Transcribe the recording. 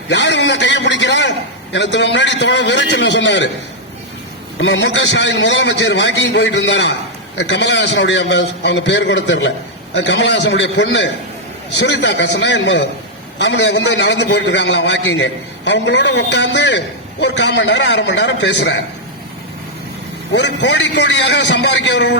யாரு உங்க கையை பிடிக்கிறா? எனக்கு முன்னாடி தோழர் வீரச்செல்வன் சொன்னாரு, நம்ம மு.க. ஸ்டாலின் முதலமைச்சர் வாக்கிங் போயிட்டு இருந்தாரா, கமலஹாசனுடைய அவங்க பேர் கூட தெரியல, கமலஹாசனுடைய பொண்ணு சுரிதா கசனா என்பது அவங்க வந்து நடந்து போயிட்டு இருக்காங்களா வாக்கிங். அவங்களோட உட்கார்ந்து ஒரு 1/4 மணி நேரம் அரை மணி நேரம் பேசுறாரு. ஒரு கோடி கோடியாக சம்பாதிக்கிறவருடைய.